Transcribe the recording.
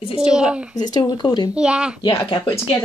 Is it still recording? Yeah. Yeah, okay, I put it together.